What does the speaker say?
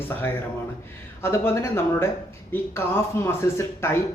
സഹായകരമാണ്. അതുപോലെ തന്നെ നമ്മളുടെ ഈ calf muscles tight.